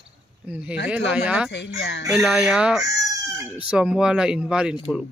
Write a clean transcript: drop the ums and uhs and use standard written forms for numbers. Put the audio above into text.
Hei helaia sawmuala invar inkulh.